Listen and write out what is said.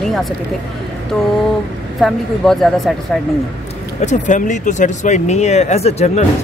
नहीं आ सके थे, तो फैमिली कोई बहुत ज़्यादा सेटिस्फाइड नहीं है। अच्छा, फैमिली तो सेटिस्फाइड नहीं है। As a journalist.